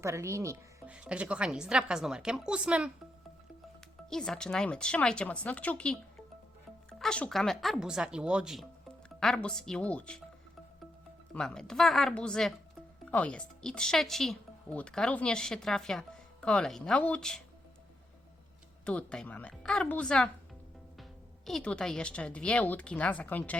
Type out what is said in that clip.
Perlini. Także kochani, zdrapka z numerkiem 8. I zaczynajmy. Trzymajcie mocno kciuki, a szukamy arbuza i łodzi. Arbuz i łódź. Mamy dwa arbuzy. O, jest i trzeci. Łódka również się trafia. Kolejna łódź. Tutaj mamy arbuza. I tutaj jeszcze dwie łódki na zakończenie.